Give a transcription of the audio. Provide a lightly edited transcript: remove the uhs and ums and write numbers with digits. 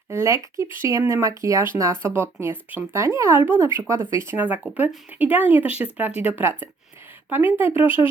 Lekki, przyjemny makijaż na sobotnie sprzątanie albo na przykład wyjście na zakupy. Idealnie też się sprawdzi do pracy. Pamiętaj proszę,